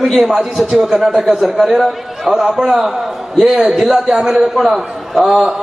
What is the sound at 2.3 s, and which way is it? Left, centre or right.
A man's voice, centre.